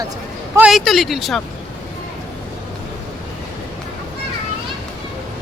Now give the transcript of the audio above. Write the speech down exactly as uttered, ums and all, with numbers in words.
আছে। ও, এই তো লিটিল শপ।